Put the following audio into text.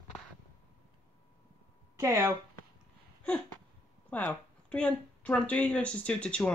KO. Huh. Wow. From 3 versus 2 to 2.